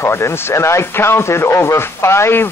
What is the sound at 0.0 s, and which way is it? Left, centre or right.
Speech, left.